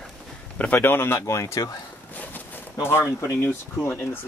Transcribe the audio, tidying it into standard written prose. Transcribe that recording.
But if I don't, I'm not going to. No harm in putting new coolant in this.